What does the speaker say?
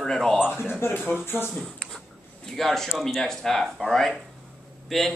At all out there. Better, coach. Trust me. You got to show me next half, all right? Ben.